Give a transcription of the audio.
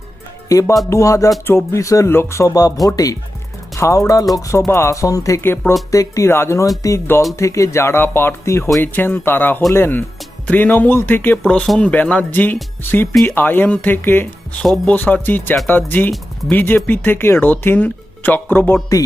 এবার 2024-এর লোকসভা ভোটে হাওড়া লোকসভা আসন থেকে প্রত্যেকটি রাজনৈতিক দল থেকে যারা প্রার্থী হয়েছেন তারা হলেন: তৃণমূল থেকে প্রসূন ব্যানার্জি, সিপিআইএম থেকে সব্যসাচী চ্যাটার্জি, বিজেপি থেকে রথীন চক্রবর্তী।